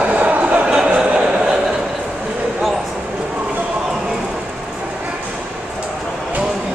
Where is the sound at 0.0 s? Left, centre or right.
Right.